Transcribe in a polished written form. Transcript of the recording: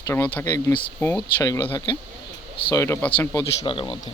মধ্যে থাকে, একদম স্মুথ শাড়িগুলো থাকে। সো এটা পাচ্ছেন 2500 টাকার মধ্যে।